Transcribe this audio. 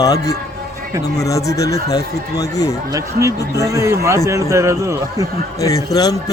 ಆಗಿ ನಮ್ಮ ರಾಜ್ಯದಲ್ಲಿ ಶಾಶ್ವತವಾಗಿ ಲಕ್ಷ್ಮೀ ಪುತ್ರರೇ ಈ ಮಾತು ಹೇಳ್ತಾ ಇರೋದು. ಹೆಸರಾಂತ.